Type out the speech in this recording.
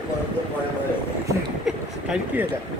കഴിക്കുകയല്ല.